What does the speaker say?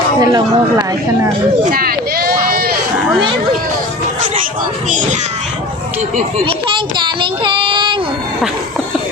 เห็ดละโงกหลายขนาดเลย จ้าเด้อ ได้ของฟรีหลาย แมงแคงจ้า แมงแคง